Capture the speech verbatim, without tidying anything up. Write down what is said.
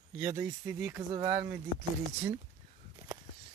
Ya da istediği kızı vermedikleri için.